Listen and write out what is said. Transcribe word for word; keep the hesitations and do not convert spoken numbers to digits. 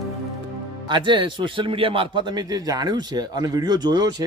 આજે social media મારફત અમે જે જાણ્યું છે અને વિડીયો જોયો છે.